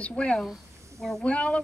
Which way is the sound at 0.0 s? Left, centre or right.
Centre.